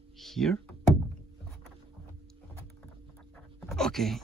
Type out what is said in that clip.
Here. Okay,